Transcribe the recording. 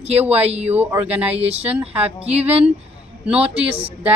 KYU organization have given notice